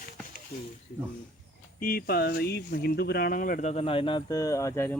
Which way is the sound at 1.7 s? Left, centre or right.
Left.